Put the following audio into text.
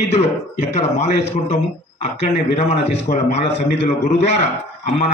సన్నిధిలో ఎక్కడ మాల వేసుకుంటాము అక్కడనే విరమణ చేసుకోవాలి. మాల సన్నిధిలో గురుద్వారా అమ్మ.